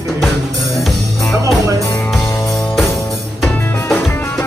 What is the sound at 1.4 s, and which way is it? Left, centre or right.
Music, right.